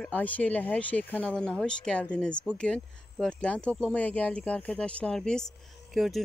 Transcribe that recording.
Ayşe ile Her Şey kanalına hoş geldiniz. Bugün böğürtlen toplamaya geldik arkadaşlar biz. Gördüğünüz